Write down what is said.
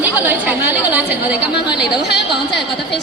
呢個旅程啦，呢個旅程我哋今晚可以嚟到香港，真係覺得非常。